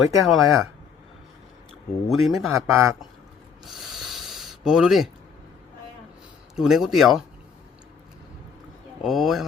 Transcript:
ฮ้ยแก้วอะไรอ่ะ หูดีไม่บาดปาก โบดูดิ อยู่ในก๋วยเตี๋ยว โอ้ย